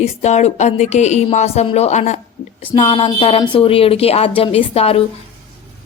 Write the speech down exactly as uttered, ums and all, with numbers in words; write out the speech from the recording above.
ఇస్తాడు. అందుకే ఈ మాసంలో అన స్నానానంతరం సూర్యుడికి ఆర్ఘ్యం ఇస్తారు.